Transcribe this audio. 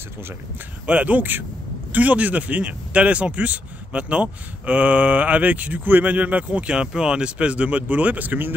Sait-on jamais. Voilà, donc, toujours 19 lignes, Thalès en plus, maintenant, avec du coup Emmanuel Macron qui est un peu un espèce de mode Bolloré, parce que mine de